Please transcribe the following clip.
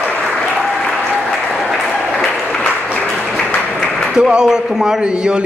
To our Kumari Yoli.